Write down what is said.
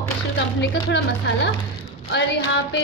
Crystal company का थोड़ा मसाला। और यहाँ पे।